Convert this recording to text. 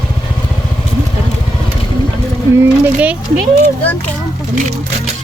Sige. Doon po.